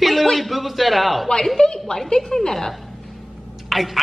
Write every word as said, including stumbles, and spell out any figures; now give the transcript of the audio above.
He literally boo-boos that out. Why didn't they, why didn't they clean that up? I,